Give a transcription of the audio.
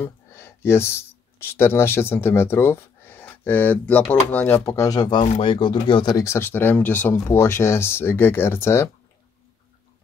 Jest 14 cm. Dla porównania pokażę Wam mojego drugiego TRX 4M, gdzie są półosie z GEG RC.